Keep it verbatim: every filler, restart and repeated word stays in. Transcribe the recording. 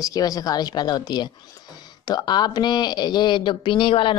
इसकी वजह से ख़ारिश पैदा होती है। तो आपने ये जो पीने वाला।